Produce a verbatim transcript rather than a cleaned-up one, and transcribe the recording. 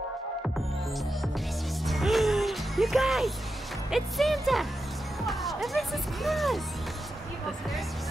You guys, it's Santa and Missus Claus.